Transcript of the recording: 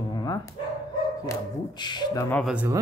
Vamos lá. Aqui a Boot da Nova Zelândia.